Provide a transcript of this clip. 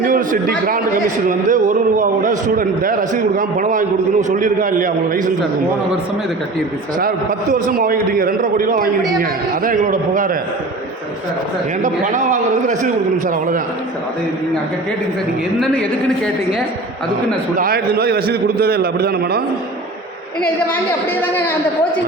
University grand commission வந்து ஒரு ரூபா கூட ஸ்டூடெண்ட்டை ரசீது கொடுக்காம பணம் வாங்கி கொடுக்கணும்னு சொல்லியிருக்கா இல்லையா உங்களுக்கு லைசன்ஸ்? சார், போன வருஷமே இதை கட்டியிருக்கு சார். சார், 10 வருஷமா வாங்கிட்டீங்க, 2.5 கோடி ரூபா வாங்கியிருக்கீங்க. அதான் எங்களோட புகார். Sir, sir. ஏன்டா பணம் வாங்குறதுக்கு ரசீது கொடுக்கணும் சார், அவ்வளோதான். சார், அதை நீங்கள் அங்கே கேட்டீங்க சார். நீங்கள் என்னன்னு எதுக்குன்னு கேட்டீங்க, அதுக்கு நான் சொல்ல இந்த 1500 ரசீது கொடுத்ததே இல்லை, அப்படி தானே மேடம்? ஏங்க, இதை வாங்கி அப்படியே தாங்க அந்த கோச்சிங்.